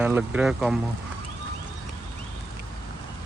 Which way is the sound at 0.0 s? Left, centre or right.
Centre.